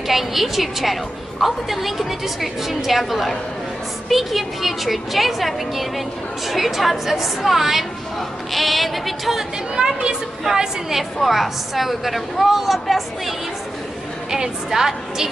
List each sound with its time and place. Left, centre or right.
0.1 s a woman's voice: centre
9.8 s a woman's voice: right
11.1 s a woman's voice: centre
14.3 s a woman's voice: centre